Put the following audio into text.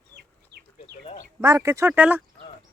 बारक्या छोट्याला.